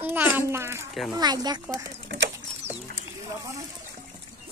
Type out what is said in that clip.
না না। কেন? দেখো।